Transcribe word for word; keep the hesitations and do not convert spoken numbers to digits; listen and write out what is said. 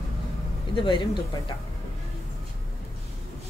ഇത് വരും ദുപ്പട്ട.